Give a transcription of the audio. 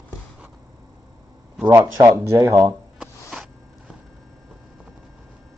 Rock Chalk Jayhawk.